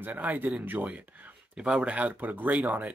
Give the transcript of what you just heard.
And I did enjoy it. If I were to have to put a grade on it,